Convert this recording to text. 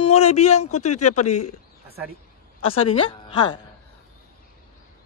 ゴレビアンコというとやっぱりアサリ。アサリね。はい。